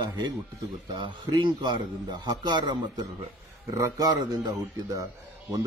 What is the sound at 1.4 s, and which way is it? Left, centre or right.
A man's voice, right.